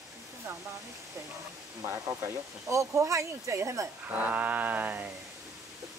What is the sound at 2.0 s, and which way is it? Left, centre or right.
Speech, right.